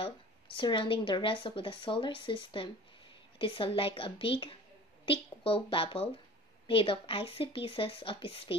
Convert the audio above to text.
Surrounding the rest of the solar system, it is like a big, thick wall bubble made of icy pieces of space.